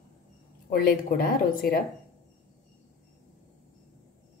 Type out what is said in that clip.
ಒಳ್ಳೇದು ಕೂಡ rose syrup.